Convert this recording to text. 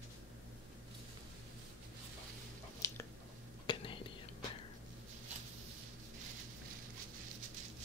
Canadian bear.